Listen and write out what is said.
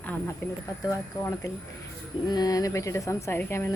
എന്നാൽ പിന്നെ ഒരു 10 വാക്ക് ഓണത്തിന് പറ്റിയിട്ട് സംസാരിക്കാമെന്ന്.